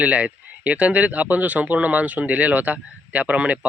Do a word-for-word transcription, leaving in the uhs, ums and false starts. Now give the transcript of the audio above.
आहेत. एकंदरीत आपण जो संपूर्ण मान्सून दिलेला होता त्याप्रमाणे.